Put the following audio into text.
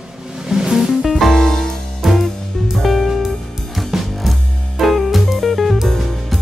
(no speech)